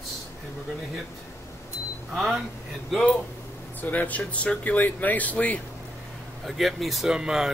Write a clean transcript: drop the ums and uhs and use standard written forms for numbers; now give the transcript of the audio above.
And we're going to hit on and go. So that should circulate nicely. Get me some